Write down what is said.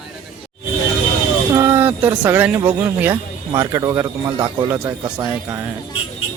तर सगळ्यांनी बघून घ्या, मार्केट वगैरे तुम्हाला दाखवलंच आहे कसं आहे काय आहे.